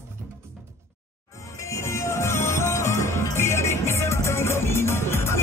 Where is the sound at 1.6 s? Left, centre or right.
Left.